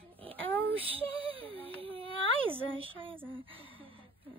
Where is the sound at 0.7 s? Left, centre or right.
Centre.